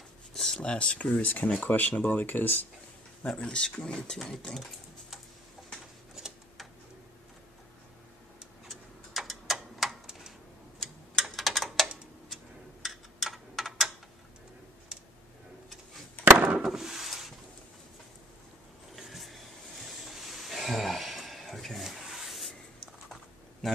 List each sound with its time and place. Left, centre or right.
0.3 s a sound: centre
0.6 s speech: centre
3.3 s speech: centre
6.1 s tick-tock: centre
8.6 s tick-tock: centre
10.0 s a sound: centre
10.8 s tick-tock: centre
16.4 s wood: centre
18.9 s music: centre
23.6 s a sound: centre